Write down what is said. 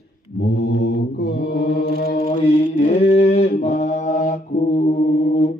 Moko-inĩ maku.